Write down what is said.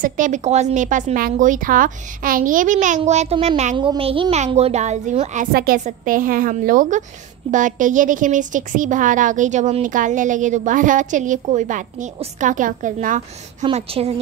सकते हैं because मेरे पास मैंगो ही था एंड ये भी मैंगो है तो मैं मैंगो में ही मैंगो डाल रही हूँ, ऐसा कह सकते हैं हम लोग। बट ये देखिए मेरी स्टिक्स ही बाहर आ गई जब हम निकालने लगे दोबारा। चलिए कोई बात नहीं, उसका क्या करना, हम अच्छे से।